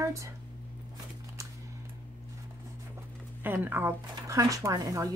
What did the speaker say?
And I'll punch one and I'll